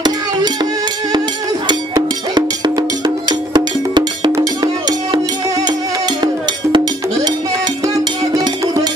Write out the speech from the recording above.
(no speech)